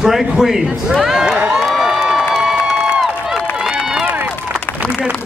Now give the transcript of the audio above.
Drag queens. We get to